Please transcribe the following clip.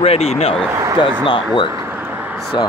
Already know does not work. So.